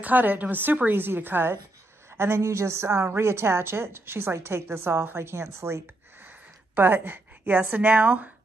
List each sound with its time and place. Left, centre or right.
0.0 s a woman's voice: right
6.7 s speech: right